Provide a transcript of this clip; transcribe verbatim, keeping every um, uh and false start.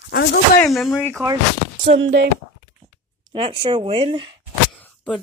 I'm gonna go buy a memory card someday. Not sure when, but.